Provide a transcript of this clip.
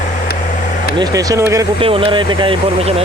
आणि स्टेशन वगैरे कुठे होणार आहे ते काय इन्फॉर्मेशन आहे?